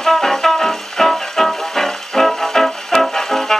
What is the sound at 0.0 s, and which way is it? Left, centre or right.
Music, centre.